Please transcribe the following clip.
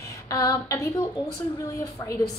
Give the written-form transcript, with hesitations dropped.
And people are also really afraid of